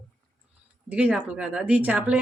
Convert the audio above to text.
ఇదిగే చేపలు కాదు, అది చేపలే.